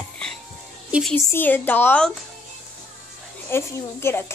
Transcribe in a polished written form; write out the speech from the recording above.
If you see a dog, if you get a